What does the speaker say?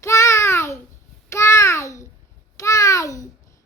Kai, kai, kai.